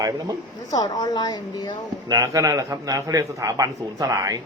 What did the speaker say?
ายไปแล้วมั้ง สอนออนไลน์อย่างเดียว นะก็นั่นแหละครับนะเขาเรียกสถาบันศูนย์สลาย